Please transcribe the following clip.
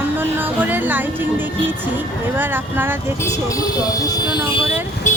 চন্দননগরের lighting দেখিয়েছি, এবার আপনারা দেখছেন কৃষ্ণনগরের।